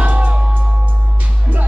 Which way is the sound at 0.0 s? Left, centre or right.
Right.